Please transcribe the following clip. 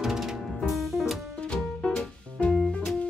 (no speech)